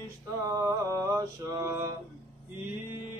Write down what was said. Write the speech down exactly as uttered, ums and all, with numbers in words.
Νηστάσα.